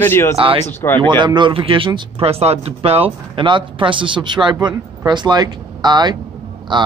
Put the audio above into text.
Videos and unsubscribe You want them notifications? Press that bell and not press the subscribe button. Press like. I.